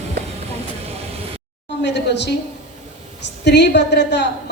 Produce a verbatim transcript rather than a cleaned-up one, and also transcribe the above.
మీదకి వచ్చి స్త్రీ భద్రత.